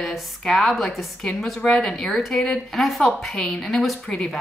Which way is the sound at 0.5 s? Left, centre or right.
Centre.